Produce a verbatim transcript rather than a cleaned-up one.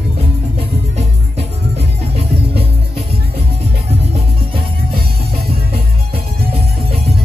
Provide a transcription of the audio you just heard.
(no speech)